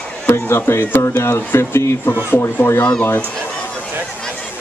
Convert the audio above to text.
Brings up a third down and 15 from the 44-yard line.